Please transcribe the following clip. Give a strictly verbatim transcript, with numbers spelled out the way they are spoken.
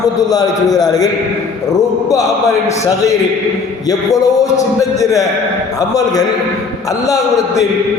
ரஹ்மத்துல்லாஹி சொல்கிறார்கள், ரொம்ப அமலின் சகீரின், எவ்வளவோ சின்னஞ்சிற அமல்கள் அல்லாஹ்விடத்தில்.